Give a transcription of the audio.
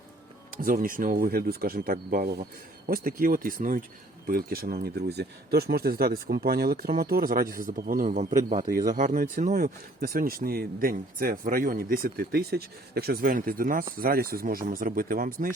Зовнішнього вигляду, скажімо так, дбалого. Ось такі от існують пилки, шановні друзі. Тож можете звертатись в компанію «Електромотор», з радістю запропонуємо вам придбати її за гарною ціною. На сьогоднішній день це в районі 10 тисяч. Якщо звернетесь до нас, з радістю зможемо зробити вам знижку.